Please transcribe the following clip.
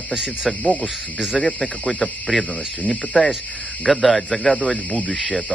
Относиться к Богу с беззаветной какой-то преданностью, не пытаясь гадать, заглядывать в будущее.